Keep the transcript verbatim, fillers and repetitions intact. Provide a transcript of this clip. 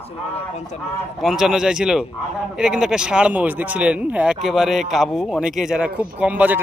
পঞ্চান্ন চাইছিল। এটা কিন্তু একটা ষাঁড় মোষ দেখছিলেন, একেবারে কাবু। অনেকে যারা খুব কম বাজেটে।